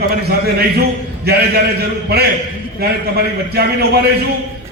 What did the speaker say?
તમારી સાથે રહીશું. જ્યારે જ્યારે જરૂર પડે ત્યારે તમારી વચ્ચે આવીને ઉભા રહીશું.